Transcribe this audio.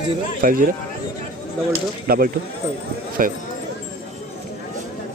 50 22 22 5.